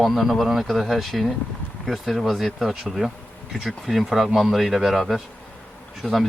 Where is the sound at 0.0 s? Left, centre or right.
Centre.